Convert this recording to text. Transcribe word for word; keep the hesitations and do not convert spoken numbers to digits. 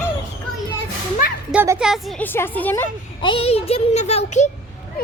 Ciężko jest. Dobra, teraz jeszcze raz jedziemy. Ej, idziemy na wałki?